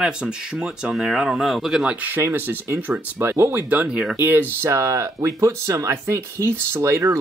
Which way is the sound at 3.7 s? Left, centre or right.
Centre.